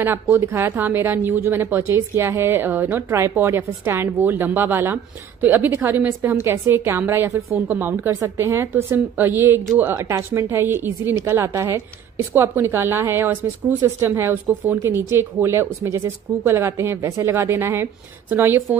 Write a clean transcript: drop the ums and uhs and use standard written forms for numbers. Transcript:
मैंने आपको दिखाया था मेरा न्यू जो मैंने परचेज किया है ट्राइपॉड या फिर स्टैंड, वो लंबा वाला। तो अभी दिखा रही हूँ मैं इस पे हम कैसे कैमरा या फिर फोन को माउंट कर सकते हैं। तो ये एक जो अटैचमेंट है ये इजीली निकल आता है, इसको आपको निकालना है और इसमें स्क्रू सिस्टम है, उसको फोन के नीचे एक होल है उसमें जैसे स्क्रू को लगाते हैं वैसे लगा देना है। सो now ये फोन।